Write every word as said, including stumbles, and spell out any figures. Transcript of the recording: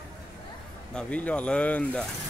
Da Vila Holanda.